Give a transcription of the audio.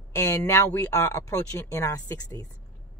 And now we are approaching in our 60s.